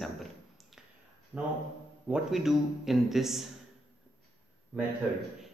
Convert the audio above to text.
Example. Now what we do in this method